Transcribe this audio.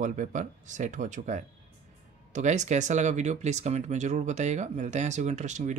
Wallpaper set हो चुका है। तो गाइस कैसा लगा video please comment में ज़रूर बताइएगा। मिलते हैं ऐसे इंटरेस्टिंग वीडियो।